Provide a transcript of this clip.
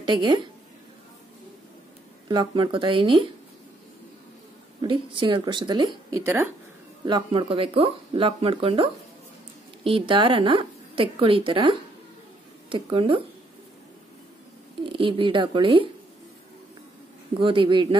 ಬಟ್ಟೆಗೆ ಲಾಕ್ ಮಾಡ್ಕೋತಾ ಇದೀನಿ. ನೋಡಿ, ಸಿಂಗಲ್ ಕ್ರೋಶದಲ್ಲಿ ಈ ತರ ಲಾಕ್ ಮಾಡ್ಕೋಬೇಕು. ಲಾಕ್ ಮಾಡಿಕೊಂಡು ಈ ದಾರನ ತೆಕ್ಕೊಳ್ಳಿ. ಈ ತರ ತೆಕ್ಕೊಂಡು ಈ ಬೀಡ್ ಹಾಕೊಳ್ಳಿ, ಗೋಧಿ ಬೀಡ್ನ.